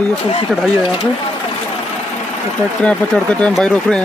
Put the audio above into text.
ये पुल की चढ़ाई है यहाँ पे, तो ट्रैक्टर यहाँ पर चढ़ते टाइम भाई रोक रहे हैं।